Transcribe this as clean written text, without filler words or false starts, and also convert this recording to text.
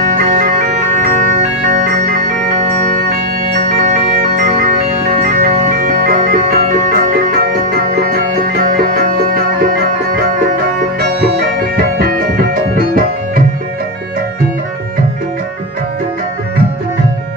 (no speech)